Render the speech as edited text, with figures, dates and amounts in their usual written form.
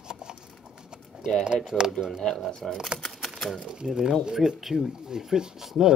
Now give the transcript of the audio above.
Yeah, I had trouble doing that last night. Yeah, they don't fit too, they fit snug.